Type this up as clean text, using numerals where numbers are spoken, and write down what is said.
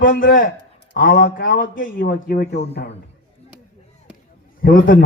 ಬಂದ್ರೆ ಆವಾಕ ಆವಕ್ಕೆ, ಇವಕ್ಕೆ ಇವಕ್ಕೆ ಉಂಟಾ ಉಂಟು. ಇವತ್ತು.